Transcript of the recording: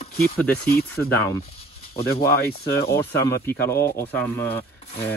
Keep the seeds down, otherwise or some picalo or some